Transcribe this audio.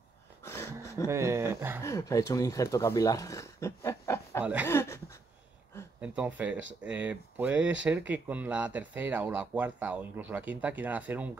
Se ha hecho un injerto capilar. Vale. Entonces, puede ser que con la tercera o la cuarta o incluso la quinta quieran hacer un